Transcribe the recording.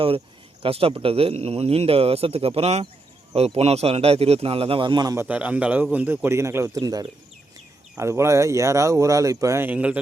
அவர் கஷ்டப்பட்டது நீண்ட வருஷத்துக்கு அப்புறம் அவர் போன வருஷம் 2024 தான் வருமானம் பார்த்தார். அந்த அளவுக்கு வந்து கோடிக்கணக்கில் விற்றுருந்தார். அதுபோல் யாராவது ஒரு ஆள் இப்போ எங்கள்கிட்ட.